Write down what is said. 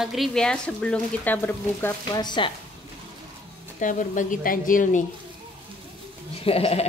Maghrib ya, sebelum kita berbuka puasa. Kita berbagi takjil nih.